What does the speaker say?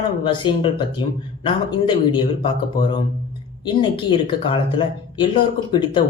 விஷயங்கள் பற்றியும் நாம் இந்த வீடியோவில் பார்க்க போகிறோம். இன்னைக்கு இருக்க காலத்தில் எல்லோருக்கும் பிடித்த.